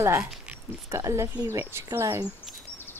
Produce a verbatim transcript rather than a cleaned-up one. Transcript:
It's got a lovely rich glow.